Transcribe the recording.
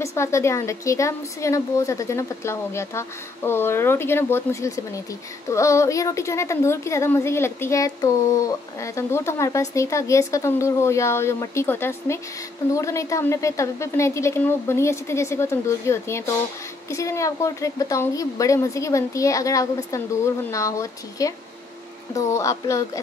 इस बात का ध्यान रखिएगा। मुझसे जो है ना बहुत ज़्यादा जो है ना पतला हो गया था और रोटी जो है ना बहुत मुश्किल से बनी थी। तो ये रोटी जो है ना तंदूर की ज़्यादा मज़े की लगती है। तो तंदूर तो हमारे पास नहीं था, गैस का तंदूर हो या जो मिट्टी का होता है उसमें तंदूर तो नहीं था, हमने फिर तवे पे बनाई थी, लेकिन वो बनी ऐसी थी जैसे कि वो तंदूर की होती हैं। तो किसी दिन मैं आपको ट्रिक बताऊँगी, बड़े मज़े की बनती है अगर आपके पास तंदूर ना हो, ठीक है। तो आप लोग।